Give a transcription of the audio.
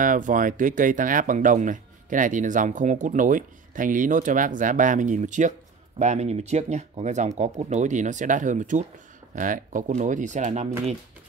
Vòi tưới cây tăng áp bằng đồng này. Cái này thì là dòng không có cút nối, thanh lý nốt cho bác giá 30.000 một chiếc, 30.000 một chiếc nhé. Còn cái dòng có cút nối thì nó sẽ đắt hơn một chút. Đấy, có cút nối thì sẽ là 50.000.